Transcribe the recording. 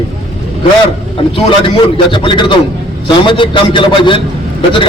घर आणि चूल आणि मूल याच्या पलीकडे जाऊन सामाजिक काम केलं पाहिजे. बचत.